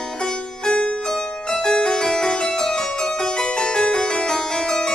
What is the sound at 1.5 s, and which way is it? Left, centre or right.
Music, left.